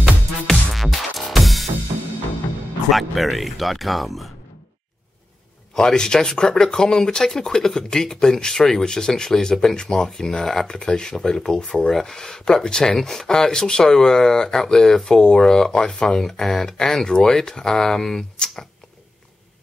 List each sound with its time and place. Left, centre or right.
0.7 s music: centre
2.9 s speech: centre
5.8 s speech: centre
10.7 s speech: centre